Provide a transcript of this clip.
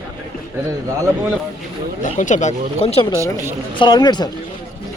కొంచెం బ్యాక్, కొంచెం sir, 1 minute sir.